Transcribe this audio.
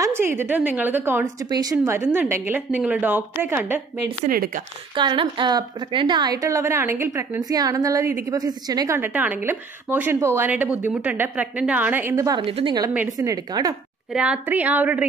ചെയ്തിട്ട് നിങ്ങൾക്ക് കോൺസ്റ്റിപ്പേഷൻ വരുന്നുണ്ടെങ്കിൽ നിങ്ങൾ ഡോക്ടറെ കണ്ട് മെഡിസിൻ എടുക്കുക. കാരണം പ്രഗ്നൻ്റ് ആയിട്ടുള്ളവരാണെങ്കിൽ പ്രഗ്നൻസി ആണെന്നുള്ള രീതിക്ക് ഇപ്പോൾ ഫിസിഷ്യനെ കണ്ടിട്ടാണെങ്കിലും മോഷൻ പോകാനായിട്ട് ബുദ്ധിമുട്ടുണ്ട്, പ്രഗ്നൻ്റ് ആണ് എന്ന് പറഞ്ഞിട്ട് നിങ്ങൾ മെഡിസിൻ എടുക്കുക കേട്ടോ. രാത്രി ആ ഒരു